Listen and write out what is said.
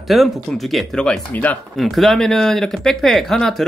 같은 부품 두 개 들어가 있습니다. 그 다음에는 이렇게 백팩 하나 들어.